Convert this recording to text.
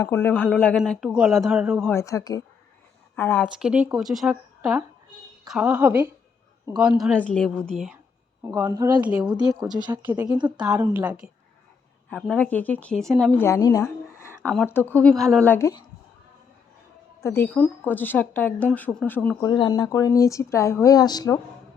করলে ভালো লাগে না, একটু গলা ধরারও ভয় থাকে। আর আজকের এই কচু শাকটা খাওয়া হবে গন্ধরাজ লেবু দিয়ে। গন্ধরাজ লেবু দিয়ে কচু শাক খেতে কিন্তু দারুণ লাগে। আপনারা কে কে খেয়েছেন আমি জানি না, আমার তো খুবই ভালো লাগে। তো দেখুন কচু শাকটা একদম শুকনো শুকনো করে রান্না করে নিয়েছি, প্রায় হয়ে আসলো।